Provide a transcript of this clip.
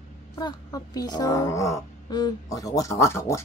ほら、ハッピーさん。うん。